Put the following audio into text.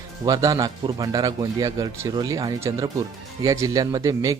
वर्धा, नागपूर, भंडारा, गोंदिया, गडचिरोली आणि चंद्रपूर या जिल्ह्यांमध्ये मेघ.